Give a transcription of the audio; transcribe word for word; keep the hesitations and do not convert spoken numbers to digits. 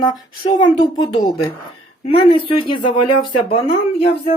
Що вам до вподоби? У мене сьогодні завалявся банан, я взяла.